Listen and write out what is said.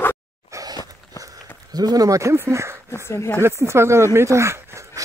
Jetzt müssen wir nochmal kämpfen. Bisschen, ja. Die letzten 200, 300 Meter.